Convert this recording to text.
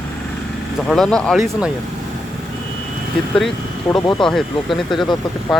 झाडांना आळीच नाही आहेत. कितीतरी थोडं बहुत आहेत लोकांनी त्याच्यात आता ते.